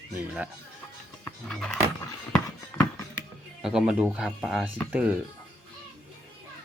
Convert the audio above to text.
นี่ละ แล้วก็มาดู capacitor.